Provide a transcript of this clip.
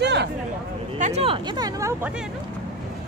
कान्छो यता हेर्नु बाबु, भटे हेर्नु।